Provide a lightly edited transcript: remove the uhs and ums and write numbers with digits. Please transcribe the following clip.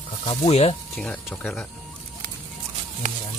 Kakabu ya. Cing cokel ah. Ini.